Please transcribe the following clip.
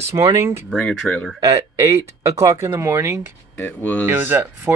This morning, Bring a trailer. At 8 o'clock in the morning, it was at